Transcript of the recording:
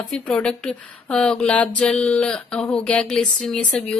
Product, गुलाब जल हो गया, ग्लिसरीन, ये सब यूज।